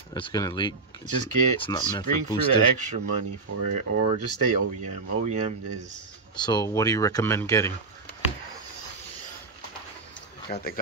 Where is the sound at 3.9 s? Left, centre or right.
Right.